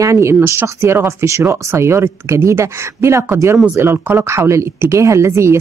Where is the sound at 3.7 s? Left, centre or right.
Right.